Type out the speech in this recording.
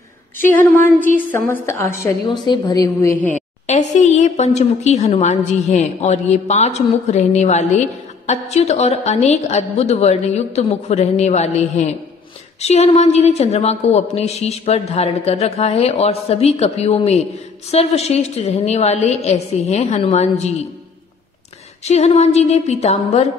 श्री हनुमान जी समस्त आश्चर्यों से भरे हुए हैं। ऐसे ये पंचमुखी हनुमान जी हैं और ये पांच मुख रहने वाले, अच्युत और अनेक अद्भुत वर्णयुक्त मुख रहने वाले हैं। श्री हनुमान जी ने चंद्रमा को अपने शीश पर धारण कर रखा है और सभी कपियों में सर्वश्रेष्ठ रहने वाले ऐसे हैं हनुमान जी। श्री हनुमान जी ने पीताम्बर,